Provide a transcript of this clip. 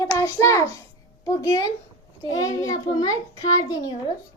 Arkadaşlar, bugün ev yapımı kar deniyoruz.